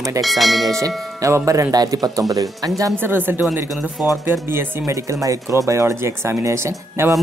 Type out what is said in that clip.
Examination November 2019. അഞ്ചാമത്തെ result വന്നിരിക്കുന്നത് fourth year BSc Medical Microbiology examination November.